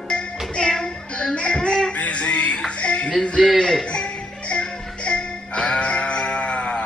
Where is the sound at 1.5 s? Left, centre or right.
Left.